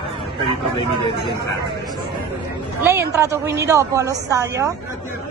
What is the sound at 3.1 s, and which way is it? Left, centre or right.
A woman's voice, centre.